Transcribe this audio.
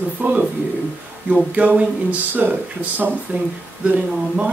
The fuller view, you're going in search of something that in our